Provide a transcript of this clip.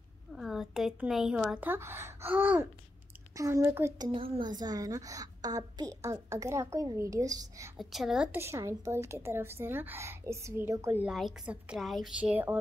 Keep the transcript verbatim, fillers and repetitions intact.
तो इतना ही हुआ था। हाँ, और मेरे को इतना मज़ा आया ना। आप भी अगर आपको ये वीडियो अच्छा लगा तो शाइन पर्ल की तरफ से ना इस वीडियो को like, subscribe, share और।